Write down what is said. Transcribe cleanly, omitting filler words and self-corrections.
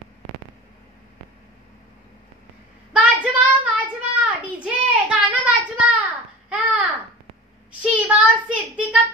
वाजवा वाजवा, डीजे गाणं वाजवा. हा, शिवा और सिद्धी का.